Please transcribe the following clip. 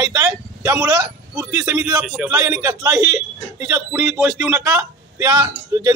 माहीत आहे. त्यामुळं कृती समितीचा कुठलाही आणि कसलाही त्याच्यात कुणी दोष देऊ नका. त्या.